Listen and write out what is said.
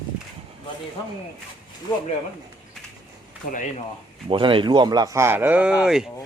วันนี้ทั้งรวมเลยมันเท่าไหร่เนาะ บ่ทันได้รวมราคาเลย โอ้